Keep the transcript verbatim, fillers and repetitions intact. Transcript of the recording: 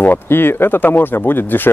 Вот. И эта таможня будет дешевле.